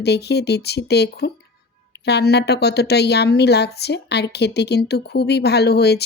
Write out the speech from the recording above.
দেখিয়ে দিচ্ছি। দেখুন রান্নাটা কতটা ইয়াম্মি লাগছে আর খেতে কিন্তু খুবই ভালো হয়েছে।